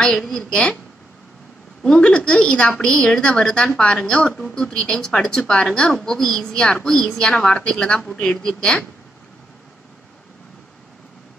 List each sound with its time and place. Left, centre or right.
0.0 s a woman's voice: centre
1.9 s a woman's voice: centre